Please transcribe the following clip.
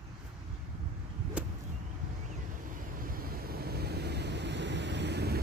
(no speech)